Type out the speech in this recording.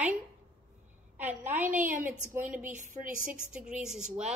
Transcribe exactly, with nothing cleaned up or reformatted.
At nine A M it's going to be thirty-six degrees as well.